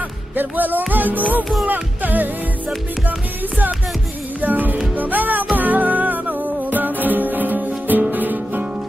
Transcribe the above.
Que el vuelo de tu volante salpica mi chaquetilla, dame la mano, dame.